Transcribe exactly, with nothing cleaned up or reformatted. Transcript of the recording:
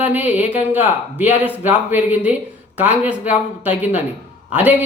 ఏకంగా BRS graph పెరిగింది, Congress graph తగ్గిందని. అదే.